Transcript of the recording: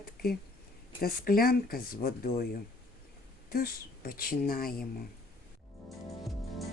Та склянка з водою. Тож починаємо.